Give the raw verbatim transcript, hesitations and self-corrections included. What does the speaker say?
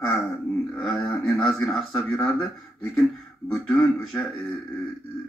Ha, endi ozgina oqsab yurardi, lekin butun o'sha e, e,